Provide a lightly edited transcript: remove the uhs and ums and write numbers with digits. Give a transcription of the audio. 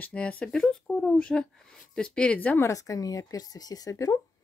Я соберу скоро уже. То есть перед заморозками я перцы все соберу.